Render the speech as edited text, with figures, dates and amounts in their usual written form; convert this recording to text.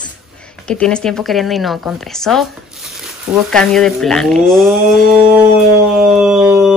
Que tienes tiempo queriendo y no encontré. So, hubo cambio de planes.